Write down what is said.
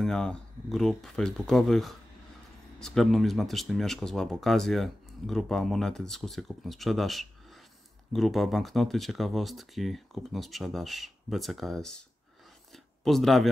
Grup facebookowych, sklep numizmatyczny Mieszko Złap Okazję, grupa Monety Dyskusje Kupno Sprzedaż, grupa Banknoty Ciekawostki, Kupno Sprzedaż BCKS. Pozdrawiam.